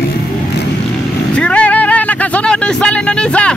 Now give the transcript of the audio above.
Si Rere nakasunod ni Style Indonesia.